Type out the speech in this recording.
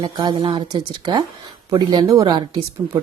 ஏலக்காய் அதெல்லாம் அரைச்சி வச்சுருக்க பொடியிலேருந்து ஒரு அரை டீஸ்பூன்.